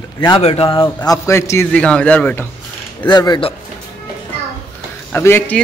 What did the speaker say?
यहाँ बैठो, आपको एक चीज़ दिखाऊं, इधर बैठो, इधर बैठो। अभी एक चीज़।